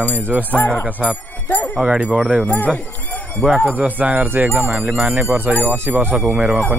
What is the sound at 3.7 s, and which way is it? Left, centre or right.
Speech, right.